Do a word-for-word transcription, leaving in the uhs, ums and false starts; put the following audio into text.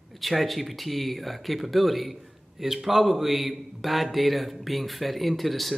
ChatGPT uh, capability is probably bad data being fed into the system.